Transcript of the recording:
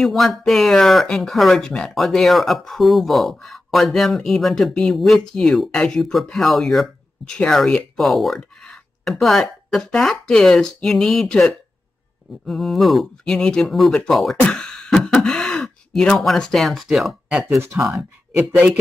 You want their encouragement or their approval or them even to be with you as you propel your chariot forward. But the fact is, you need to move. You need to move it forward. You don't want to stand still at this time. If they